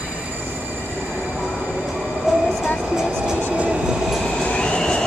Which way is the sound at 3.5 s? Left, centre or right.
Right.